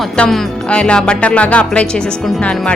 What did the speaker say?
మొత్తం ఇలా బటర్ లాగా అప్లై చేసేసుకుంటున్నాను అనమాట.